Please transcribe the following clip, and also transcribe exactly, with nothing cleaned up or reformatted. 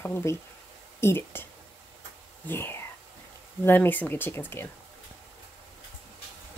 Probably eat it. Yeah. Love me some good chicken skin.